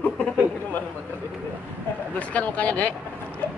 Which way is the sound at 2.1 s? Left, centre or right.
Left.